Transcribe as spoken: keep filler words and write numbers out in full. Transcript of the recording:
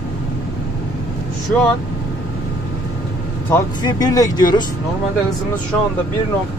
Şu an takviye bir ile gidiyoruz. Normalde hızımız şu anda bir.